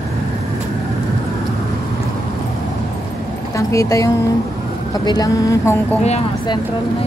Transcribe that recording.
Kitang-kita yung kabilang Hong Kong. Kaya nga, central na.